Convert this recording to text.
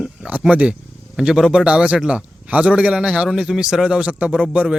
आतमध्ये म्हणजे बरोबर डाव्या साईडला हा जो रोड गेला ना, ह्या रोडने तुम्ही सरळ जाऊ शकता बरोबर.